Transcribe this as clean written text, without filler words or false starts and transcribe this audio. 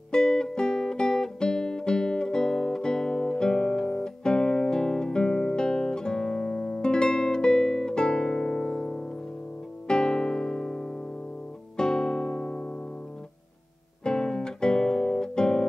(no speech)